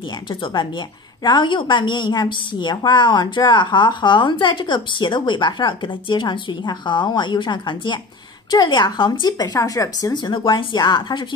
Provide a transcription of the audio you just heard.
点，这左半边，然后右半边，你看撇画往这儿，好，横在这个撇的尾巴上给它接上去，你看横往右上扛尖，这两横基本上是平行的关系啊，它是平。